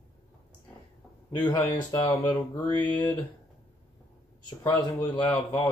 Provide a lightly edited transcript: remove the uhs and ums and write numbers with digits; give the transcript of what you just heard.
New high-end style metal grid. Surprisingly loud volume.